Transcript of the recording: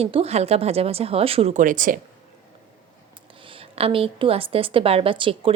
কিন্তু হালকা ভাজা ভাজা হওয়া শুরু করেছে। আমি একটু আস্তে আস্তে বারবার চেক করে।